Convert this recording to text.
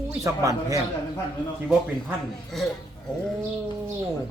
ยสับบันแพง เป็นพันเลยเนาะ ที่ว่าเป็นพัน โอ้